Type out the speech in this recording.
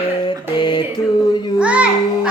Birthday to you.